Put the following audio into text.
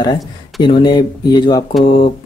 रहा है। इन्होंने ये जो आपको